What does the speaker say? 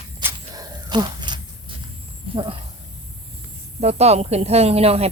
โอ้ เนาะ เราตอมขึ้นเทิงพี่น้องให้